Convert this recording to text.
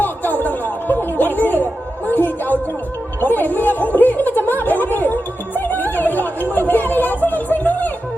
อกเจ้าตั้งนานวันนี้แหละพี่จะเอาเจ้ามาเป็นเมียของพี่ นี่มันจะมากไปนะ เร็วดิ ช่วยด้วย นี่จะไม่รอดฝีมือพี่ พี่อารยาช่วยผมช่วยด้วย